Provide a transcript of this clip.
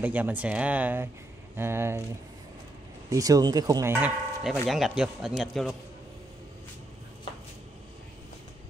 Bây giờ mình sẽ đi xương cái khung này ha, để mà dán gạch vô, ịnh gạch vô luôn.